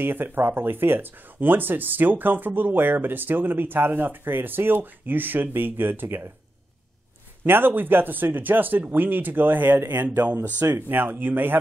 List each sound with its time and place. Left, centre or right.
0.0 s speech: right
7.4 s speech: right